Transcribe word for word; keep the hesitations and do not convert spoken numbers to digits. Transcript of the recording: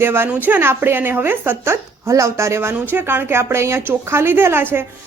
દેવાનું છે અને આપણે એને હવે સતત હલાવતા રહેવાનું છે, કારણ કે આપણે અહીંયા ચોખા લીધેલા છે.